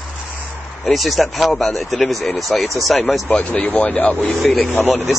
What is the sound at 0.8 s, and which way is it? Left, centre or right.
Speech, centre.